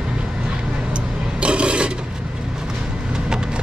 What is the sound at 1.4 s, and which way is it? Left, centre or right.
Filing, right.